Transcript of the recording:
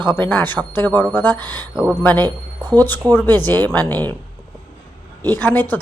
হবে না। আর সবথেকে বড় কথা, মানে খোঁজ করবে যে মানে এখানে তো।